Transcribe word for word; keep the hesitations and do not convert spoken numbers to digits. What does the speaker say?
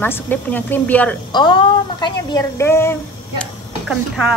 Masuk dia punya krim biar, oh makanya biar dia kental.